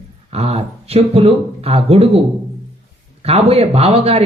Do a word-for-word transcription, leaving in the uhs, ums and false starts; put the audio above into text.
ఆ చెప్పులు, ఆ గొడుగు కాబోయే బావగారి.